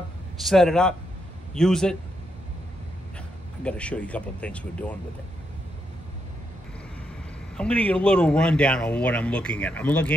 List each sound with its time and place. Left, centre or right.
0.4 s speech: centre
3.6 s speech: centre
7.5 s speech: centre